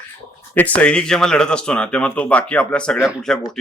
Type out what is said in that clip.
एक सैनिक जेव्हा लढत असतो ना, तेव्हा तो बाकी आपल्या सगळ्या कुठल्या गोष्टी.